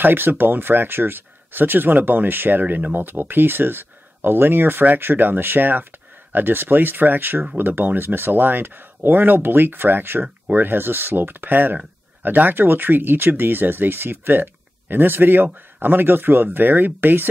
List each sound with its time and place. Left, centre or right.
0.0 s speech: right